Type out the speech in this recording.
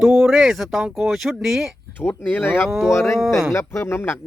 ตูเร่สตองโกชุดนี้ ชุดนี้เลยครับ ตัวเร่งเต่งและเพิ่มน้ำหนัก